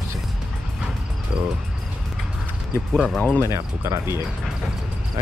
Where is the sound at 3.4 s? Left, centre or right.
Right.